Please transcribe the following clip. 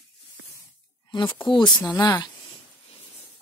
Ну вкусно, на.